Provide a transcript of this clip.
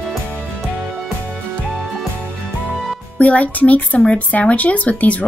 We like to make some rib sandwiches with these